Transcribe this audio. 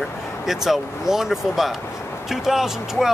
It's a wonderful buy. 2012.